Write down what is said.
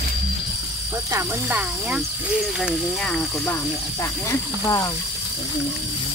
Có cảm ơn bà nhé. Đi về cái nhà của bà mẹ tặng nhé. Vâng.